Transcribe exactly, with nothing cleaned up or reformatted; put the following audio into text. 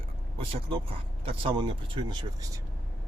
Ось ця кнопка так само не працює на швидкості.